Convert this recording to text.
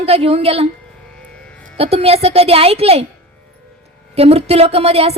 का घेऊन गेला का? तुम्ही असं कधी ऐकलंय की मृत्यूलोकामध्ये असं?